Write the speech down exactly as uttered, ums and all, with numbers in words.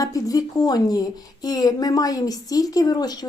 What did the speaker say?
На підвіконні, і ми маємо стільки вирощувати.